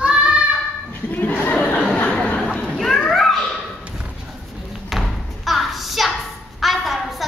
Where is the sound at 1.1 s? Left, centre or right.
Left.